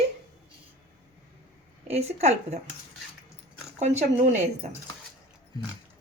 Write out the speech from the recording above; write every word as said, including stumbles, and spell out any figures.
వేసి కలుపుదాం. కొంచెం నూనె వేద్దాం.